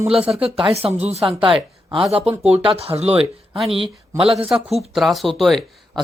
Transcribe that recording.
मुलासारखं काय समजून सांगताय? आज आपण कोर्टात हरलोय आणि मला त्याचा खूप त्रास होतोय.